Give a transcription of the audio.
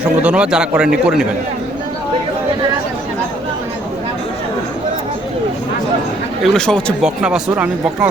অসংখ্য ধন্যবাদ, যারা করেননি করে নেবেন। এগুলো সব হচ্ছে বকনা বাছুর। আমি বকনা।